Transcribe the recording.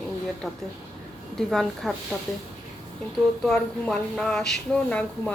ইয়েটাতে, divan খাটটাতে, কিন্তু ও তো আর ঘুমাল না, আসলো না ঘুমাল।